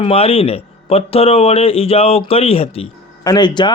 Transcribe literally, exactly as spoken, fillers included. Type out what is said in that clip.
મારીને પથ્થરો વડે ઈજાઓ કરી હતી અને.